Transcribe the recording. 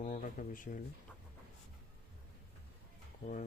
15 টাকা বেশি হলে ক্রয়।